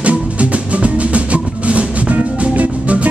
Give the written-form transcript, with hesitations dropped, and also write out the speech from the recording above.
(no speech)